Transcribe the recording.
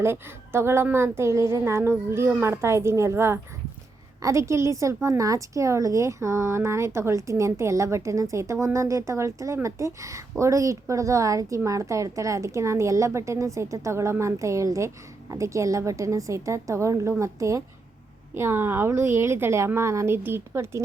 ತಗೊಳಮ್ಮ ಅಂತ ಹೇಳಿದರೆ ನಾನು ವಿಡಿಯೋ ಮಾಡ್ತಾ ಇದ್ದೀನಿ ಅಲ್ವಾ, ಅದಕ್ಕೆ ಇಲ್ಲಿ ಸ್ವಲ್ಪ ನಾಚಿಕೆ ಅವಳಿಗೆ, ನಾನೇ ತಗೊಳ್ತೀನಿ ಅಂತ ಎಲ್ಲ ಬಟ್ಟೆನೂ ಸಹಿತ ಒಂದೊಂದೇ ತಗೊಳ್ತಾಳೆ ಮತ್ತು ಓಡೋಗಿ ಇಟ್ಬಿಡೋದು ಆ ರೀತಿ ಮಾಡ್ತಾ ಇರ್ತಾಳೆ. ಅದಕ್ಕೆ ನಾನು ಎಲ್ಲ ಬಟ್ಟೆನೂ ಸಹಿತ ತಗೊಳಮ್ಮ ಅಂತ ಹೇಳಿದೆ. ಅದಕ್ಕೆ ಎಲ್ಲ ಬಟ್ಟೆನೂ ಸಹಿತ ತಗೊಂಡ್ಲು. ಮತ್ತು ಅವಳು ಹೇಳಿದ್ದಾಳೆ, ಅಮ್ಮ ನಾನು ಇದು ಇಟ್ಬಿಡ್ತೀನಿ.